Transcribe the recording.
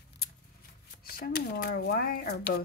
Show me more. Why are both